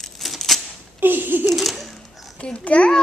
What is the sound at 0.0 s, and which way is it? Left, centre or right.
Typewriter, centre.